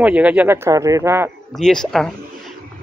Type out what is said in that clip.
Llega ya la carrera 10A.